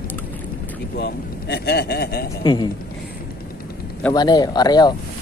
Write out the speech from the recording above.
Di bom. Coba deh, Oreo.